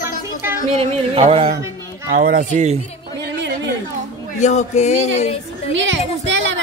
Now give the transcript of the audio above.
Mire, mire, mire. Ahora sí. Mire, mire, mire. ¿Y eso qué? Mire, mire, usted la